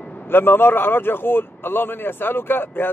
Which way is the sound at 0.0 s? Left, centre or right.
Left.